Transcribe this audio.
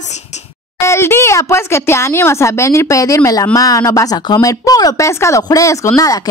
El día, pues, que te animas a venir a pedirme la mano, vas a comer puro pescado fresco, nada que